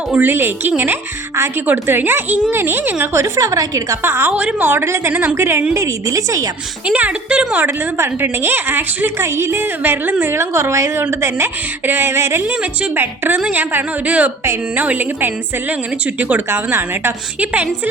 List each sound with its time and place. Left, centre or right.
0.1 s a woman's voice: right
3.2 s a woman's voice: right
4.0 s a woman's voice: right
4.3 s a woman's voice: right
4.7 s a woman's voice: right
5.7 s a woman's voice: right
6.8 s a woman's voice: centre
7.7 s a woman's voice: right
10.2 s a woman's voice: right
12.5 s a woman's voice: right
16.5 s a woman's voice: right
17.4 s a woman's voice: right